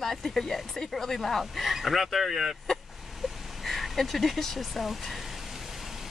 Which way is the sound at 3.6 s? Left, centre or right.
Centre.